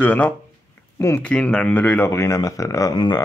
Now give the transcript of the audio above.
هنا ممكن نعملو الا بغينا مثلا.